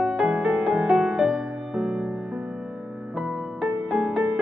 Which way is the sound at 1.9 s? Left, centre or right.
Centre.